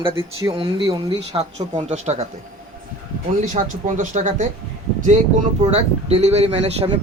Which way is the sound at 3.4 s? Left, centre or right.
Right.